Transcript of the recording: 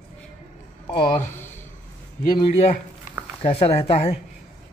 और ये मीडिया कैसा रहता है।